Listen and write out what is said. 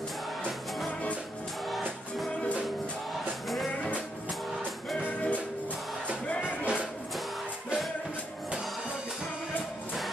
Coming, coming, burning, burning, burning, burning. Because you're coming up.